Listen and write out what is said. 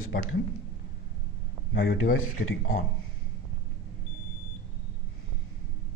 Button. Now your device is getting on.